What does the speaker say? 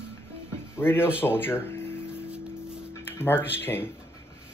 Radio Soldier, Marcus King.